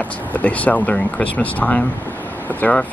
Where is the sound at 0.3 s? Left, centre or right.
Centre.